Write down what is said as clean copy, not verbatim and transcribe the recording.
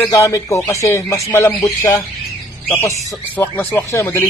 Gamit ko kasi mas malambot siya. Tapos swak na swak siya, madali.